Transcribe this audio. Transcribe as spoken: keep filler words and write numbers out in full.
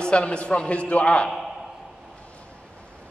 Wasallam is from his dua.